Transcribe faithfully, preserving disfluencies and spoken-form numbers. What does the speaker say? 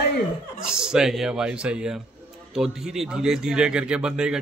सही है भाई, सही है। तो धीरे धीरे धीरे करके बंदे।